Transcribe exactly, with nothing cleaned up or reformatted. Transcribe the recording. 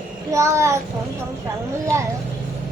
เราสองสองสองไม่ได้แล้ว